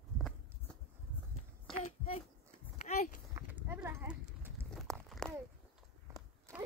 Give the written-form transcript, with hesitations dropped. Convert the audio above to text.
Hey, hey, hey.